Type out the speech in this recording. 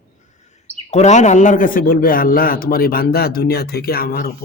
কোরআন আল্লাহর কাছে বলবে, আল্লাহ তোমার এই বান্দা দুনিয়া থেকে আমার উপর।